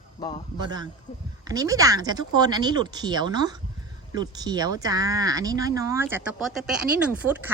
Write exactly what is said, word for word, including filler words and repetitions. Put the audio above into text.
บอ บอด่าง อันนี้ไม่ด่างจ้ะทุกคน อันนี้หลุดเขียวเนาะ หลุดเขียวจ้า อันนี้น้อยๆจ้ะตะโป๊ะตะเป๊ะอันนี้หนึ่งฟุตค่ะ